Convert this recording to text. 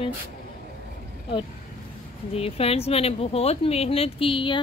और जी फ्रेंड्स, मैंने बहुत मेहनत की है।